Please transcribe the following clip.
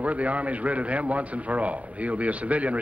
The Army's rid of him once and for all. He'll be a civilian.